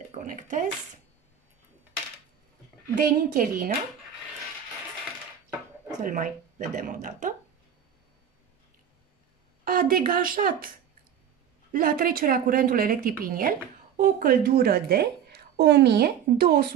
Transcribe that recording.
Deconectez. De nichelină, să-l mai vedem o dată, a degajat la trecerea curentului electric prin el o căldură de 1200.